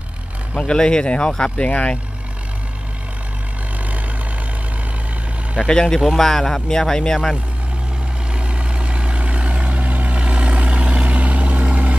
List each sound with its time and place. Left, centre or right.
0.6 s speech: left
5.7 s speech: centre
8.3 s vehicle: right